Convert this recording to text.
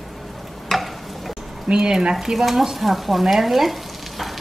Miren, aquí vamos a ponerle.